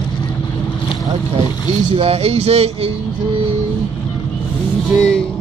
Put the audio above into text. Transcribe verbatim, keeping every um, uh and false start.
Okay, easy there, easy, easy, easy.